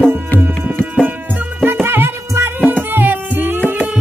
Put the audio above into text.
तुम तो ठहर परदेसी।